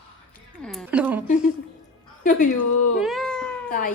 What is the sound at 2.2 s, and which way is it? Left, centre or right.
Speech, left.